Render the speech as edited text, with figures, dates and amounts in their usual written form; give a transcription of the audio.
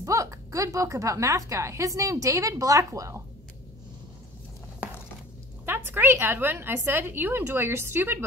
Book, good book about math guy. His name David Blackwell. That's great, Edwin, I said. You enjoy your stupid book.